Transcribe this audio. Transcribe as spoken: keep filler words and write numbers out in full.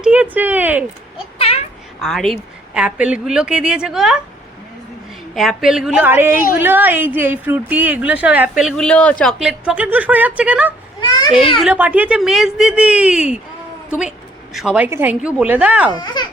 পাঠিয়েছে। আর এই অ্যাপেলগুলো কে দিয়েছে গো? অ্যাপেলগুলো, আরে এইগুলো, এই যে এই ফ্রুটি, এগুলো সব অ্যাপেলগুলো, চকলেট, চকলেটগুলো সরে যাচ্ছে কেন? এইগুলো পাঠিয়েছে মেজ দিদি। তুমি সবাইকে thank you বলে দাও।